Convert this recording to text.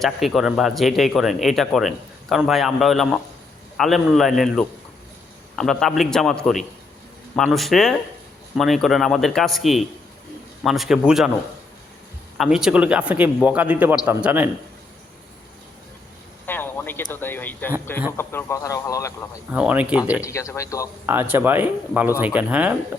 চাকরি করেন বা যেটাই করেন এটা করেন, কারণ ভাই আমরা হইলাম আলেম লাইনের লোক, আমরা তাবলিগ জামাত করি। মানুষে মনে করেন আমাদের কাজ কি মানুষকে বোঝানো। আমি ইচ্ছে করলে কি আপনাকে বকা দিতে পারতাম, জানেন? হ্যাঁ, অনেকে তো দেয় ভাই। যাই হোক, আপনার কথাটা ভালো লাগলো ভাই। হ্যাঁ, অনেকেই দেয়। আচ্ছা ঠিক আছে ভাই, দোয়া। আচ্ছা ভাই, ভালো থাকেন। হ্যাঁ।